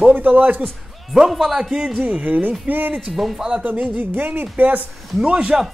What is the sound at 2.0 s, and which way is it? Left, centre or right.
Speech, right.